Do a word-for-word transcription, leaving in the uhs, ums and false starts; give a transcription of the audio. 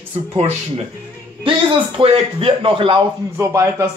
Zu pushen. Dieses Projekt wird noch laufen, sobald das